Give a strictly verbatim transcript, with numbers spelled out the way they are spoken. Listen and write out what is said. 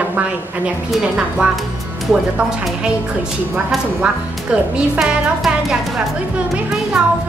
ยังไม่ อันเนี้ยพี่แนะนำว่าควรจะต้องใช้ให้เคยชินว่าถ้าสมมติว่าเกิดมีแฟนแล้วแฟนอยากจะแบบเอ้ยเธอไม่ให้เรา